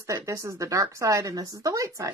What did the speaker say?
That this is the dark side and this is the light side.